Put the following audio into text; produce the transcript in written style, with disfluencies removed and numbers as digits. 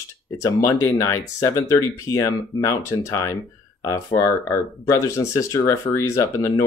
It's a Monday night, 7:30 p.m. Mountain Time, for our brothers and sister referees up in the